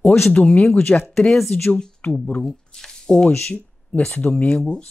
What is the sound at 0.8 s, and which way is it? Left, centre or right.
Speech, left.